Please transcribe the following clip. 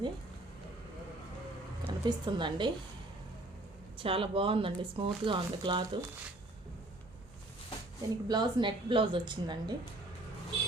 కనిపిస్తుందండి. చాలా బాగుందండి, స్మూత్గా ఉంది క్లాత్. దీనికి blouse net blouse వచ్చిందండి.